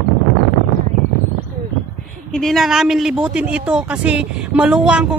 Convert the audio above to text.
Hindi na namin libutin ito kasi maluwang kung